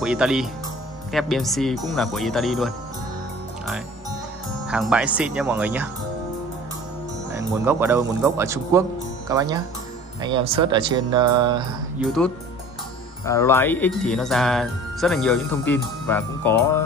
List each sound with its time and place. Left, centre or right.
0.0 s speech: centre
4.6 s speech: centre
7.3 s speech: centre
13.2 s speech: centre